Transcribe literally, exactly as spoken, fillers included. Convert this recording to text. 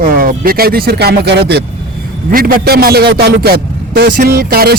बेकायदेशीर कामं करत आहेत. वीटभट्ट्या मालेगाव तालुक्यात तहसील कार्य.